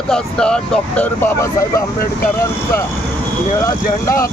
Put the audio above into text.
असता डॉक्टर बाबासाहेब आंबेडकरांचा निळा झेंडा.